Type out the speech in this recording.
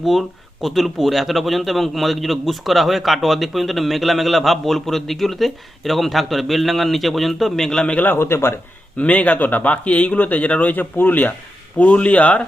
কোতুলপুর এতটা পর্যন্ত এবং আমাদের কিছুটা গুসকরা হয়ে কাটোয়ার দিক পর্যন্ত একটা মেঘলা মেঘলা ভাব বোলপুরের দিকগুলোতে এরকম থাকতে পারে। বেলডাঙ্গার নিচে পর্যন্ত মেঘলা মেঘলা হতে পারে মেঘ এতটা। বাকি এইগুলোতে যেটা রয়েছে পুরুলিয়ার